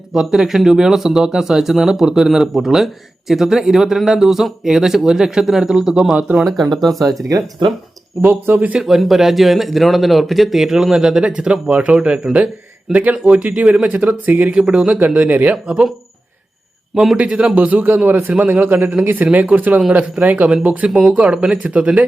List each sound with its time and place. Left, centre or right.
0.1 s speech: centre
6.4 s speech: centre
8.2 s speech: right
8.8 s speech: centre; by 13.7 s right
13.8 s speech: right
14.6 s speech: centre
15.6 s speech: centre
16.9 s a man's voice: centre
17.2 s speech: right
17.5 s speech: right
18.6 s speech: right
19.1 s speech: right